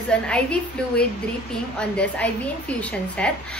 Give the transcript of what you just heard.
An IV fluid dripping on this IV infusion set.